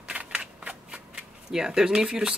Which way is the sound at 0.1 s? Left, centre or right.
Right.